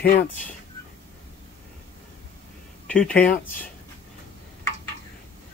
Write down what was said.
Tenths, 2 tenths.